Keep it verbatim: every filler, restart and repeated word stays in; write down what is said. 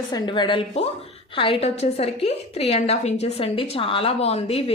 అండి వెడల్పు. హైట్ వచ్చేసరికి three and half inches అండి. చాలా బాగుంది.